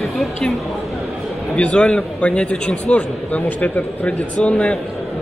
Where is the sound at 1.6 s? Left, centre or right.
Centre.